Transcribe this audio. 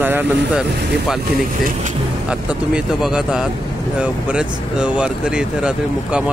झाल्यानंतर ही पालखी निघते. आत्ता तुम्ही इथं बघत आहात, बरेच वारकरी इथे रात्री मुक्कामाला.